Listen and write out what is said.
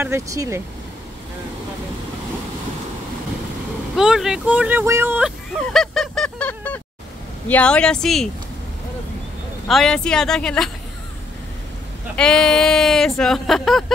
De Chile. ¡Corre, corre, weón! Y ahora sí. Ahora sí, atajen la... Eso.